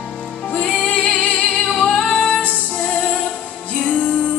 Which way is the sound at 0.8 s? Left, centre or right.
Centre.